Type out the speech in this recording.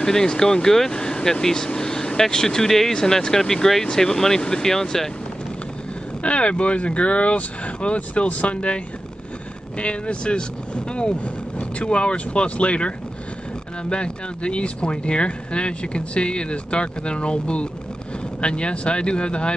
Everything's going good. Got these extra 2 days, and that's going to be great. Save up money for the fiance. Alright, boys and girls. Well, it's still Sunday, and this is 2 hours plus later, and I'm back down to Eastpoint here, and as you can see, it is darker than an old boot. And yes, I do have the high